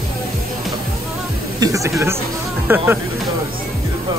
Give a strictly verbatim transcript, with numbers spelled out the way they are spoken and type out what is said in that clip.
You see this? Do the pose. Do the pose.